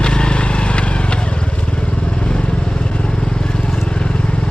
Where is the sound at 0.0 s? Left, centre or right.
Left.